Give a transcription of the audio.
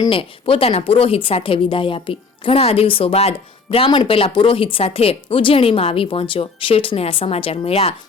પોતાના પુરોહિત સાથે વિદાય આપી. ઘણા દિવસો બાદ બ્રાહ્મણ પેલા પુરોહિત સાથે ઉજ્જૈનીમાં આવી પહોંચ્યો. શેઠને આ સમાચાર મળ્યા.